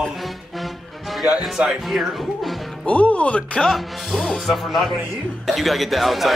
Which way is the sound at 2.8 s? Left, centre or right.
Left.